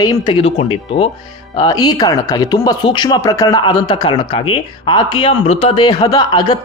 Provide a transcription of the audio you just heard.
Time ತೆಗೆದುಕೊಂಡಿತ್ತು. ಈ ಕಾರಣಕ್ಕಾಗಿ, ತುಂಬಾ ಸೂಕ್ಷ್ಮ ಪ್ರಕರಣ ಆದಂಥ ಕಾರಣಕ್ಕಾಗಿ ಆಕೆಯ ಮೃತದೇಹದ ಅಗತ್ಯ.